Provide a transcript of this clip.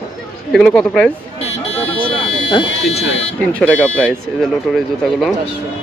এগুলো কত প্রাইস? হ্যাঁ, 300 টাকা প্রাইস। এই যে লোটোর এই জুতাগুলো।